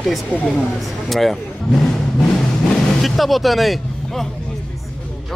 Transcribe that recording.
Tem esse problema mesmo. É. O que que tá botando aí?